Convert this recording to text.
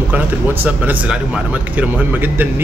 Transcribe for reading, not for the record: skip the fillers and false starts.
وقناة الواتساب، بنزل عليهم معلومات كتيرة مهمة جدا.